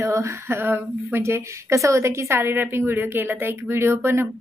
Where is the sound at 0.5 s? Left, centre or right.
Right.